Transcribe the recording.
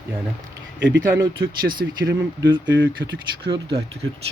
Yani bir tane Türkçe spikerim kötü çıkıyordu da kötü.